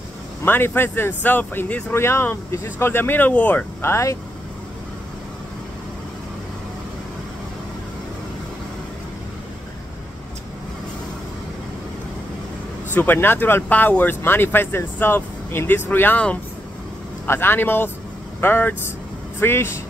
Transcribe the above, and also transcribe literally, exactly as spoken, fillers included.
Manifest themselves in this realm. This is called the middle world, right? Supernatural powers manifest themselves in this realm as animals, birds, fish.